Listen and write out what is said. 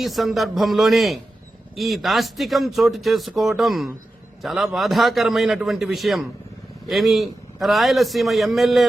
ఈ సందర్భంలోనే ఈ దాష్టికం చోటు చేసుకోవటం చాలా బాధాకరమైనటువంటి విషయం. ఏమి రాయలసీమ ఎమ్మెల్యే.